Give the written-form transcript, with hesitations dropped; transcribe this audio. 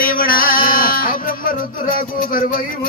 దేవుడా. ఆ బ్రహ్మ రుద్దురాకు బరువై.